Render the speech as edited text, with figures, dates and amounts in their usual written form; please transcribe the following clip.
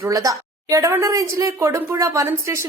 എടവണ്ണ റേഞ്ചിലെ കൊടുമ്പുഴ വനം സ്റ്റേഷൻ.